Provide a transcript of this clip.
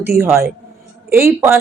হয়। এই।